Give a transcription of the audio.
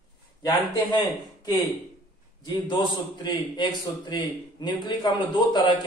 जानते हैं कि जी दो सूत्री, एक सूत्री न्यूक्लिक अम्ल दो तरह के।